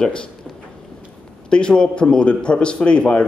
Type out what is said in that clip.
These were all promoted purposefully via